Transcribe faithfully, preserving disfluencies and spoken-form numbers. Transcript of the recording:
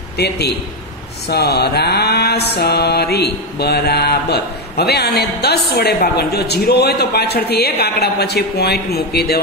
તેથી સરાસરી બરાબર, હવે આને દસ વડે ભાગવાનું. જો જીરો હોય તો પાછળથી એક આંકડા પછી પોઈન્ટ મૂકી દેવાનો.